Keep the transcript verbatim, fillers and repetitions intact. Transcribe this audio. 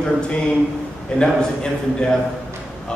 thirteen, and that was an infant death.